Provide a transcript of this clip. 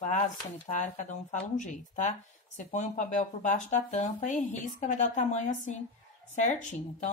Vaso sanitário, cada um fala um jeito, tá? Você põe um papel por baixo da tampa e risca, vai dar o tamanho assim, certinho. Então,